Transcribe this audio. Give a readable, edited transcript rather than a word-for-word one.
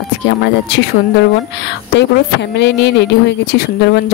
আজকে আমরা যাচ্ছি সুন্দরবন, তাই পুরো ফ্যামিলি নিয়ে রেডি হয়ে গেছি সুন্দরবন।